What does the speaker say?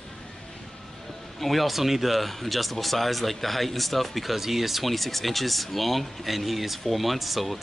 And we also need the adjustable size, like the height and stuff, because he is 26 inches long and he is 4 months, so